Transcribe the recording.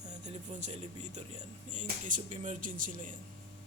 Telephone sa elevator yan. In case of emergency lang yan.